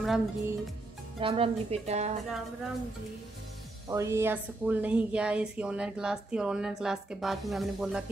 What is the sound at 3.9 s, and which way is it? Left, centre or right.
Speech, centre.